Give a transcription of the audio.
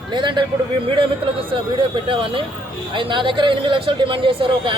లేదంటే ఇప్పుడు మీడియా మిత్రులకు వీడియో పెట్టేవాడిని. అది నా దగ్గర 8 లక్షలు డిమాండ్ చేశారు. ఒక.